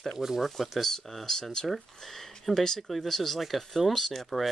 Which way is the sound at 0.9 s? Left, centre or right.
Centre.